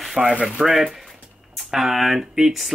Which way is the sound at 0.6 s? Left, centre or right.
Centre.